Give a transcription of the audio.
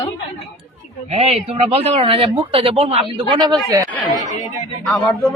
এই তোমরা বলতে পারো না যে মুক্তা যে বলবো, আপনি তো গনে ফেলছে। আমার জন্য।